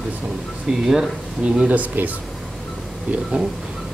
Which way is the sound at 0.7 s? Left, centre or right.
Centre.